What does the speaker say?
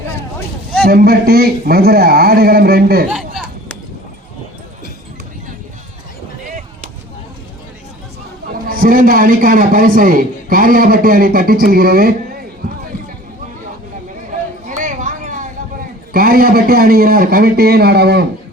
செம்பட்டி மதுரை ஆடுகளம் 2. சிறந்த அணிக்கான பரிசை காரியாபட்டி அணி தட்டிச் செல்கிறது. காரியாபட்டி அணியினர் கமிட்டியை நாடவும்.